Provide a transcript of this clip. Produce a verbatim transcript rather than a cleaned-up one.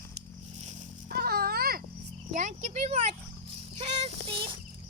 อ๋อ ยังกินไม่หมด ห้าสิบ